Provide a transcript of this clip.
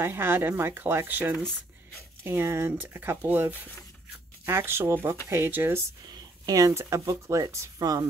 I had in my collections, and a couple of actual book pages, and a booklet from